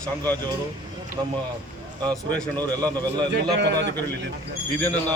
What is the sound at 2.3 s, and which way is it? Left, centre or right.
Speech, centre.